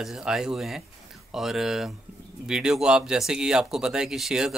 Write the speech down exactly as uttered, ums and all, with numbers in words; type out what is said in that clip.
आज आए हुए हैं और वीडियो को आप जैसे कि आपको पता है कि शेयर।